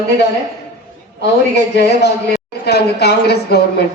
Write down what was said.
ಬಂದಿದ್ದಾರೆ, ಅವರಿಗೆ ಜಯವಾಗ್ಲಿ. ಕಾಂಗ್ರೆಸ್ ಗವರ್ಮೆಂಟ್.